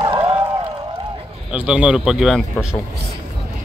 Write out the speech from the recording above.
Aš dar noriu pagyvent, prašau.